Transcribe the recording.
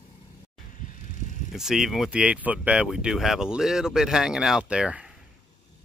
You can see even with the 8-foot bed, we do have a little bit hanging out there.